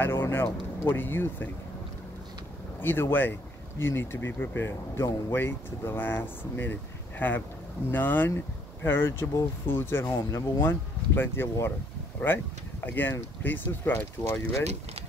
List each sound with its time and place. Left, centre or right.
0.0 s speech: left
2.8 s speech: left